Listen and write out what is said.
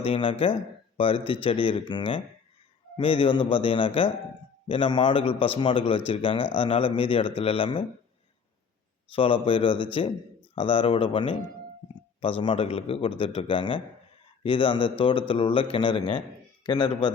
பார்த்தீங்கன்னாக்கா பருத்தி செடி இருக்குங்க. மீதி வந்து பார்த்தீங்கன்னாக்கா ஏன்னா மாடுகள் பசு மாடுகள் வச்சுருக்காங்க. அதனால் மீதி இடத்துல எல்லாமே சோளப்பயிர் விதைச்சி அதை அறுவடை பண்ணி பசு மாடுகளுக்கு கொடுத்துட்ருக்காங்க. இது அந்த தோட்டத்தில் உள்ள கிணறுங்க. கிணறு.